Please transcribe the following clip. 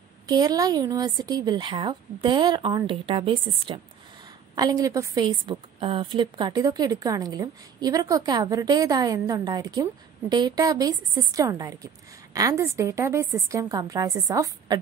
Kerala University will have their own database system. അല്ലെങ്കിൽ ഇപ്പോൾ Facebook, Flipkart ഇതൊക്കെ എടുക്കുകയാണെങ്കിലും ഇവർക്കൊക്കെ അവരുടേതായ എന്തുണ്ടായിരിക്കും? ഡേറ്റാബേസ് സിസ്റ്റം ഉണ്ടായിരിക്കും. And this database system comprises of a